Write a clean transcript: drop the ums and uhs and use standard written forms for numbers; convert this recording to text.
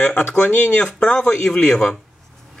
Отклонение вправо и влево.